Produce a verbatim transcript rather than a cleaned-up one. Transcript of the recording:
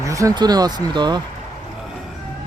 유생촌에 왔습니다.